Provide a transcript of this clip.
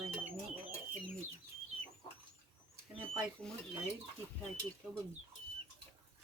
แบบนี้เป็นเห็ด จะไม่ไปคุมือเลยคลิปถ่ายคลิปก็เบิ่ง